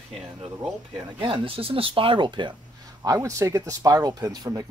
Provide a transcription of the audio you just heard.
Pin, or the roll pin, again, this isn't a spiral pin. I would say get the spiral pins from